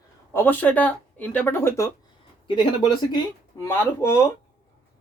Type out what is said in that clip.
অবশ্যই এটা ইন্টারপ্রেটার হতো, কিন্তু এখানে বলেছে কি মারুফ ও।